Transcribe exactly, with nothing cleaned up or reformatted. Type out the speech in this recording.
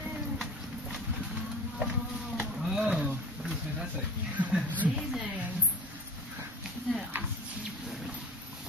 Oh, this is fantastic. Amazing. Isn't it awesome?